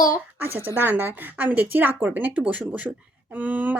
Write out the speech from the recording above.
আচ্ছা আচ্ছা, দাঁড়ান দাঁড়ান, আমি দেখছি, রাগ করবেন, একটু বসুন বসুন।